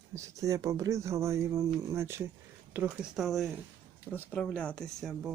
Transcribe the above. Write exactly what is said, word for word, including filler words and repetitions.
Ось це я побризгала, і вони наче трохи стали розправлятися, бо.